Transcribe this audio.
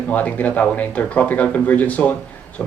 Ng ating tinatawag na Intertropical Convergence Zone. So